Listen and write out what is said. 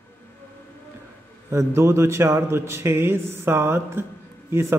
2 2 4 2 6 7, ये सब।